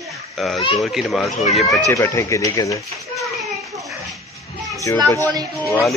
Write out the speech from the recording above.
ज़ोहर की नमाज़ हो रही है, बच्चे बैठे हैं गली के अंदर। जो।